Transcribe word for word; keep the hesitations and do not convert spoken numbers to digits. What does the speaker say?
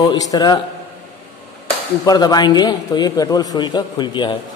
तो इस तरह ऊपर दबाएंगे तो ये पेट्रोल फ्यूल का खुल गया है।